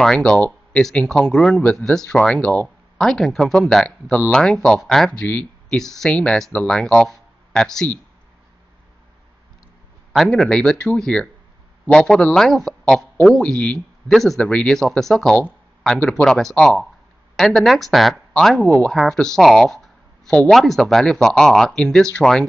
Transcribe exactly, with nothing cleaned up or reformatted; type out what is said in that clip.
Triangle is incongruent with this triangle, I can confirm that the length of F G is same as the length of F C. I'm gonna label two here. Well, for the length of O E, this is the radius of the circle, I'm gonna put up as R. And the next step, I will have to solve for what is the value of the R in this triangle.